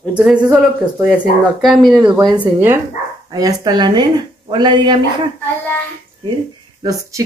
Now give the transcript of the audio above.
Entonces eso es lo que estoy haciendo acá. Miren, les voy a enseñar. Allá está la nena. Hola, diga, mija. Hola. Miren, los chicos.